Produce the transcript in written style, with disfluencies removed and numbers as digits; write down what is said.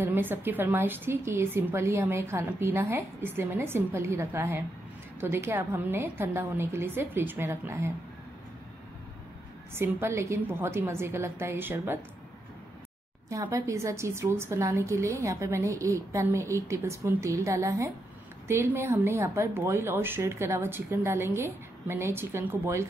घर में सबकी फरमाइश थी कि ये सिंपल ही हमें खाना पीना है, इसलिए मैंने सिंपल ही रखा है। तो देखिए अब हमने ठंडा होने के लिए इसे फ्रिज में रखना है। सिंपल लेकिन बहुत ही मज़े का लगता है ये शरबत। यहाँ पर पिज़्ज़ा चीज़ रोल्स बनाने के लिए यहाँ पर मैंने एक पैन में 1 टेबलस्पून तेल डाला है। तेल में हमने यहाँ पर बॉईल और श्रेड करा हुआ चिकन डालेंगे। मैंने चिकन को बॉईल